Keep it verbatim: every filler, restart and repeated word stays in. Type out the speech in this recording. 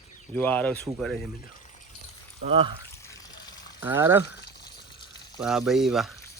જો આરવ શું કરે છે મિત્રો. આહ, આરવ, વાહ ભાઈ વાહ.